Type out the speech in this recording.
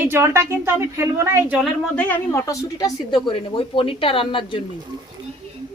এই জলটা কিন্তু আমি ফেলবো না, এই জলের মধ্যেই আমি মটরশুঁটিটা সিদ্ধ করে নেবো ওই পনিরটা রান্নার জন্যই।